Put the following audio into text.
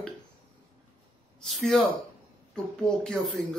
Sphere to poke your finger.